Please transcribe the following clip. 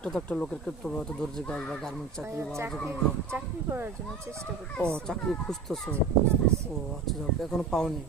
এটা তো একটা লোকের কর্তব্য, হয়তো দর্জি কাজ বা গার্মেন্টস চাকরি বা যে কোনো job। চাকরি করার জন্য চেষ্টা করতেছি। ও, চাকরি খুঁজতেছো? ও আচ্ছা, যাক, এখনো পাওনি।